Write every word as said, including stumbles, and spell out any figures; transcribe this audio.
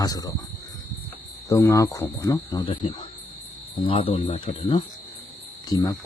ဆိုတော့သုံး ငါးခွန်ပေါ့နော်နောက်တစ်နှစ်မှာငါး သုံးဒီမှာထွက်တယ်နော်ဒီမှာ။